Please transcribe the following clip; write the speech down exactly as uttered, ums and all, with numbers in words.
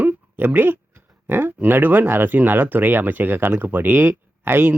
எப்படி? நடுவண் அரசின் நலத்துறை அமைச்சக கணக்குப்படி ஐந்து.